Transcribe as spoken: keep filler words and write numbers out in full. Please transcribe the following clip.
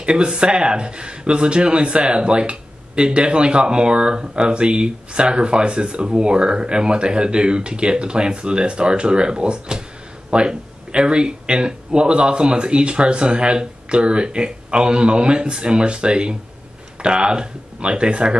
It was sad. It was legitimately sad. Like, it definitely caught more of the sacrifices of war and what they had to do to get the plans to the Death Star to the rebels. Like, every, and what was awesome was each person had their own moments in which they died. Like, they sacrificed.